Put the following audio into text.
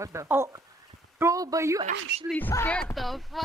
What the? Oh, bro, but you actually scared the fuck.